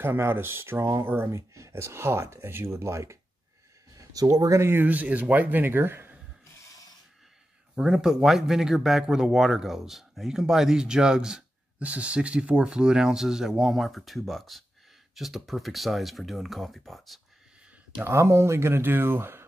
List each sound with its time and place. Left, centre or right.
0.0 s speech: right
1.3 s speech: right
3.9 s a sound: right
4.6 s speech: right
4.8 s speech: right
7.7 s speech: centre
18.0 s speech: right